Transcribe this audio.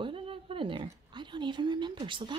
What did I put in there? I don't even remember. So that